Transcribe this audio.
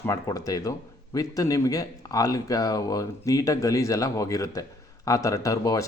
ಮಾಡಿಕೊಡುತ್ತೆ ಇದು. ವಿತ್ ನಿಮಗೆ ಆಲ್ ನೀಟಾಗಿ ಗಲೀಜೆಲ್ಲ ಹೋಗಿರುತ್ತೆ. ಆ ಥರ ಟರ್ಬೋ ವಾಶ್.